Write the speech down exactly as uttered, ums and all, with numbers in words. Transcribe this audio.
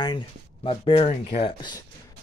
My bearing caps.